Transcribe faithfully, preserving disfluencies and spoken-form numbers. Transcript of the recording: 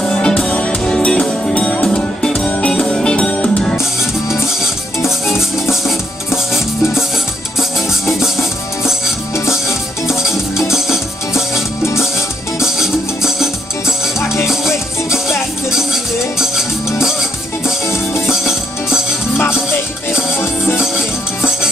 I can't wait to get back to the city. My baby once again.